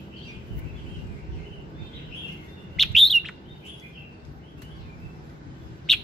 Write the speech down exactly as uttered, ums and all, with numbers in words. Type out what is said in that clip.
(no speech)